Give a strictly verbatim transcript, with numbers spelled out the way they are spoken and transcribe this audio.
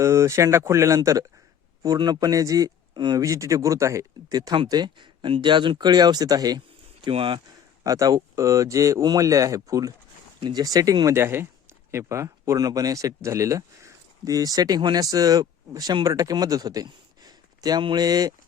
शेंडा खोडल्यानंतर पूर्णपणे जी vegetative growth आहे ते थांबते आणि जे अजून कळी अवस्थेत आहे किंवा आता अ, जे उमलले आहे फूल आणि जे सेटिंगमध्ये आहे, हे पहा, पूर्णपणे सेट झालेलं, ती सेटिंग होण्यास अ, शंभर टक्के मदत होते. त्यामुळे.